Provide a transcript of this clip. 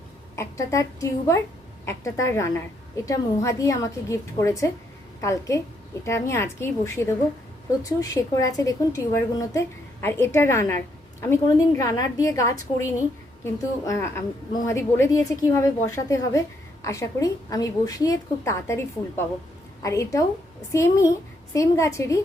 একটা তার টিউবার, একটা তার রানার। এটা মহাদি আমাকে গিফট করেছে কালকে, এটা আমি আজকেই বসিয়ে দেবো। প্রচুর শেকড় আছে দেখুন টিউবারগুলোতে। আর এটা রানার, আমি কোনোদিন রানার দিয়ে গাছ করিনি, কিন্তু মহাদি বলে দিয়েছে কিভাবে বসাতে হবে। আশা করি আমি বসিয়ে খুব তাড়াতাড়ি ফুল পাবো। আর এটাও সেম গাছেরই।